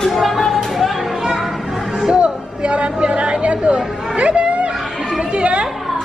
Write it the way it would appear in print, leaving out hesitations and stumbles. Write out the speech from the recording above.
Tuh, piaraan-piaraannya tuh. Dadah, lucu-lucu ya.